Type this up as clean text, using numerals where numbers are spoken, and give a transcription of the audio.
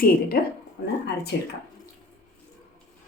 ചെയ്തിട്ട് ഒന്ന് അരച്ചെടുക്കാം.